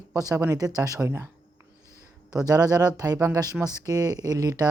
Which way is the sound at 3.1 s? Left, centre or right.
Right.